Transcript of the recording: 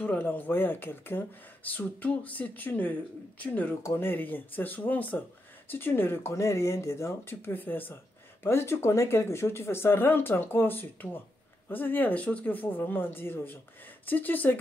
À l'envoyer à quelqu'un, surtout si tu ne reconnais rien. C'est souvent ça. Si tu ne reconnais rien dedans, tu peux faire ça. Parce que si tu connais quelque chose, tu fais, ça rentre encore sur toi. Parce qu'il y a des choses qu'il faut vraiment dire aux gens. Si tu sais